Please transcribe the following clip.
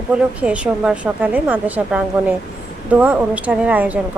উপলক্ষে সোমবার সকালে মাদ্রাসা প্রাঙ্গণে দোয়া অনুষ্ঠানের আয়োজন।